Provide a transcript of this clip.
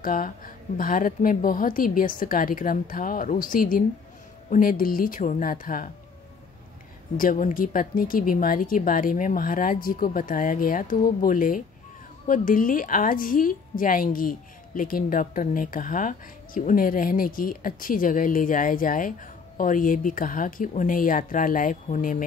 का भारत में बहुत ही व्यस्त कार्यक्रम था और उसी दिन उन्हें दिल्ली छोड़ना था। जब उनकी पत्नी की बीमारी के बारे में महाराज जी को बताया गया तो वो बोले, वो दिल्ली आज ही जाएंगी। लेकिन डॉक्टर ने कहा कि उन्हें रहने की अच्छी जगह ले जाया जाए और ये भी कहा कि उन्हें यात्रा लायक होने में।